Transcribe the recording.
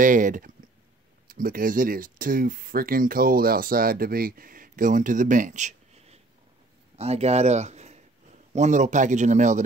Bed because it is too freaking cold outside to be going to the bench. I got one little package in the mail.